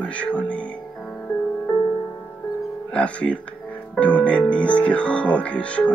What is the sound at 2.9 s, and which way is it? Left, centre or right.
Speech, centre.